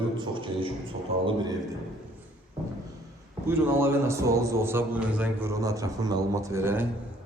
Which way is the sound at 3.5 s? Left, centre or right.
Centre.